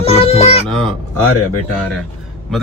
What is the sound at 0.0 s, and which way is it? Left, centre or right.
Music, centre.